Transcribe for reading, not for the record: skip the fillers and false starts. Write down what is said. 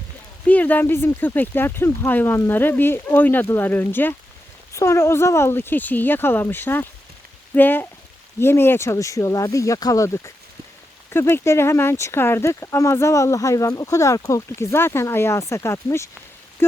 Birden bizim köpekler tüm hayvanları bir oynadılar önce. Sonra o zavallı keçiyi yakalamışlar ve yemeye çalışıyorlardı. Yakaladık. Köpekleri hemen çıkardık ama zavallı hayvan o kadar korktu ki zaten ayağı sakatmış.